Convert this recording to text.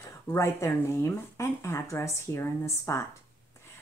Write their name and address here in the spot.